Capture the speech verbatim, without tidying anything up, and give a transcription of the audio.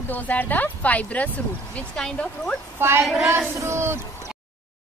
Those are the fibrous root. Which kind of root? Fibrous root.